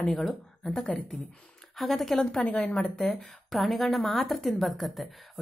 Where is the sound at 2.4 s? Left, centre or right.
Left.